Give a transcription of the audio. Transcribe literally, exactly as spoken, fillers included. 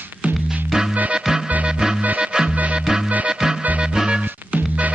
(no speech)